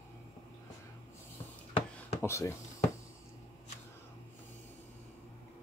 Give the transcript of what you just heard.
We'll see.